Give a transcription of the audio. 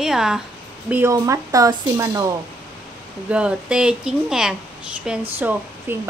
Biomaster Shimano GT9000 Special phiên.